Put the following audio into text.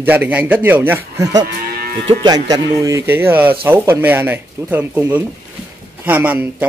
Gia đình anh rất nhiều nhá. Để chúc cho anh chăn nuôi cái 6 con me này, chú Thơm cung ứng ham ăn.